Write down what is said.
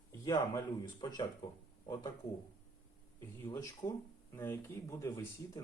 Я малюю спочатку отаку гілочку, на якій буде висіти.